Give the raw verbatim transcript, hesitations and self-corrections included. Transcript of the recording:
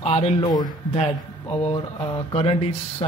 R L load that our uh, current is.